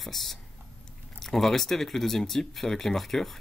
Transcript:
On va rester avec le deuxième type, avec les marqueurs.